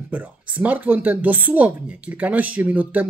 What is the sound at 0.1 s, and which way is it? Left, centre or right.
Speech, right.